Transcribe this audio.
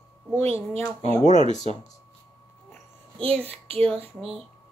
뭐 있냐고요? 어, 뭐라 그랬어? Excuse me.